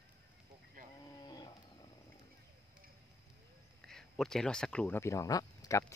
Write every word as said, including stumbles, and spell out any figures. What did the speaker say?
อดใจรอสักครู่เนาะพี่น้องเนาะกับ